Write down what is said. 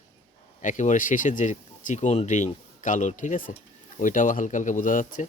একেবারে শেষের যে চিকন রিং কালো, ঠিক আছে, ওইটাও হালকা হালকা বোঝা যাচ্ছে।